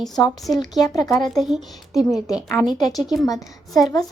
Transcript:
Soft silk या प्रकारातही ती मिळते आणि त्याची किंमत सर्व.